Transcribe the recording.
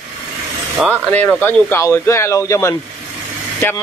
Đó, anh em nào có nhu cầu thì cứ alo cho mình. Trăm.